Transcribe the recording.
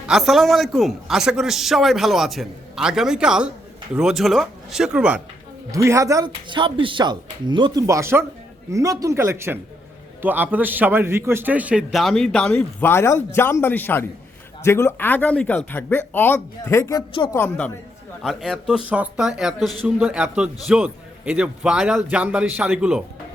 আসসালামু আলাইকুম, আশা করি সবাই ভালো আছেন। আগামীকাল রোজ হলো শুক্রবার, 2026 সাল, নতুন বছর, নতুন কালেকশন। তো আপনাদের সবাই রিকোয়েস্টে সেই দামি দামি ভাইরাল জামদানি শাড়ি, যেগুলো আগামীকাল থাকবে অর্ধেকের চেয়েও কম দামে, আর এত সস্তা, এত সুন্দর, এত জোর এই যে ভাইরাল জামদানি শাড়িগুলো।